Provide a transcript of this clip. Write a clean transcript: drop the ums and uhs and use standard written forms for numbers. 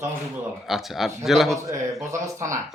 উপজেলা। আচ্ছা, আর জেলা হচ্ছে বোচাগঞ্জ থানা।